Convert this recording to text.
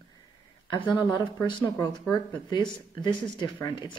I've done a lot of personal growth work, but this is different. It's